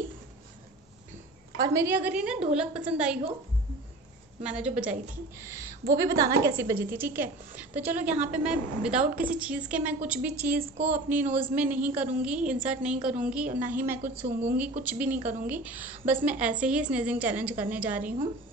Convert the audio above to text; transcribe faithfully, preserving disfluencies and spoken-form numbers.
और मेरी अगर ये ना ढोलक पसंद आई हो, मैंने जो बजाई थी वो भी बताना कैसी बजी थी, ठीक है। तो चलो यहाँ पे मैं विदाउट किसी चीज़ के मैं कुछ भी चीज़ को अपनी नोज़ में नहीं करूँगी, इंसर्ट नहीं करूँगी, ना ही मैं कुछ सूंघूंगी, कुछ भी नहीं करूँगी। बस मैं ऐसे ही स्नीजिंग चैलेंज करने जा रही हूँ।